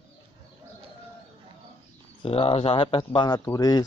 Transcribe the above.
Já vai perturbar a natureza.